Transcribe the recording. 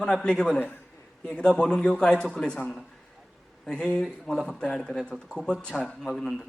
पण ॲप्लिकेबल आहे की एकदा बोलून घेऊ, काय चुकले सांगणं. हे मला फक्त ॲड करायचं होतं. खूपच छान, अभिनंदन.